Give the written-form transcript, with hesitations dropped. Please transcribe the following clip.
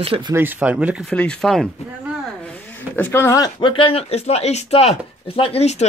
Let's look for Lee's phone. We're looking for Lee's phone. No. It's gone home. We're going. It's like Easter. It's like an Easter.